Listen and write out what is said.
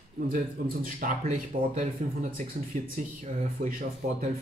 Unser Stapel ich Bauteil 546 falsch auf Bauteil.